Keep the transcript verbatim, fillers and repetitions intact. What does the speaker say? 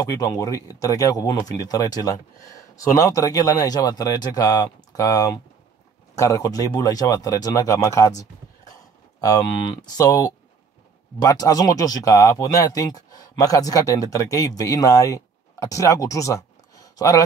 Khou itwa ngori track ya khou vhona upfhi ndi threat iḽani. So now track iḽani a i tsha vha threat kha kha kha record label, a i tsha vha threat na kha Makhadzi. um so but a zwo ngo tea u swika hafho. Nṋe I think Makhadzi kha tende track i bve i naye, a thi a khou thusa. So arali.